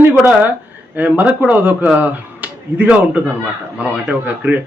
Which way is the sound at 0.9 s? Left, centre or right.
Right.